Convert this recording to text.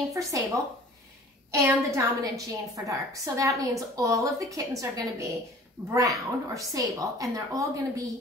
For sable and the dominant gene for dark. So that means all of the kittens are going to be brown or sable, and they're all going to be